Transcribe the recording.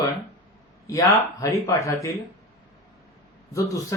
या हरिपाठातील जो दुसरा